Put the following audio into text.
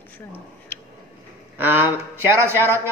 Shoutout nga.